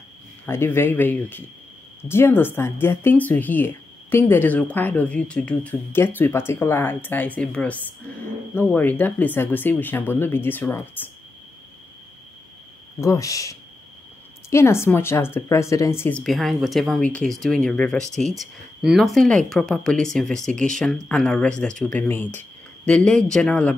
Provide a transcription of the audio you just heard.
I did very, very okay. Do you understand? There are things you hear, things that is required of you to do to get to a particular height. I say, bros, no worry, that place I go say we shall, but no be this route. Gosh. In as much as the presidency is behind whatever Wike is doing in Rivers State, nothing like proper police investigation and arrest that will be made. The late General.